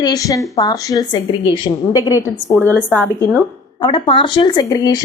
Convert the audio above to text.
Partial segregation, integrated സ്കൂളുകൾ സ്ഥാപിക്കുന്നു. അവിടെ പാർഷ്യൽ സെഗ്രിഗേഷൻ.